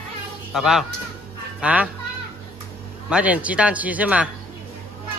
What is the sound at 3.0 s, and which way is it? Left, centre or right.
Speech, centre.